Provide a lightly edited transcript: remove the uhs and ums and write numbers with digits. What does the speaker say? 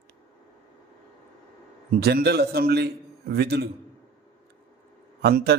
General assembly విధులు.